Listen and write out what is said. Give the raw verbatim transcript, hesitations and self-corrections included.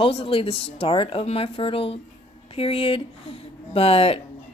Supposedly the start of my fertile period, but.